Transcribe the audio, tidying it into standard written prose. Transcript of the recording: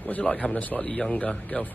What's it like having a slightly younger girlfriend?